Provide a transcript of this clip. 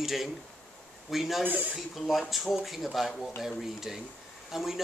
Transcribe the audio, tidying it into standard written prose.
Reading. We know that people like talking about what they're reading, and we know